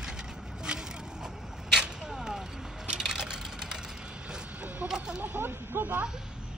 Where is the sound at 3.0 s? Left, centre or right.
Centre.